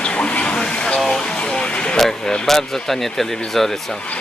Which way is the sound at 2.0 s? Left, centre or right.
Centre.